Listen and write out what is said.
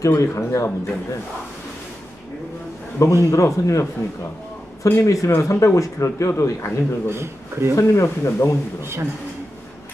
6개월이 가느냐가 문제인데 너무 힘들어. 손님이 없으니까. 손님이 있으면 350km 뛰어도 안 힘들거든. 그래요? 손님이 없으니까 너무 힘들어. 희한하네.